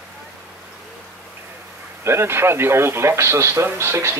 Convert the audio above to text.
Then in front, the old lock system, 60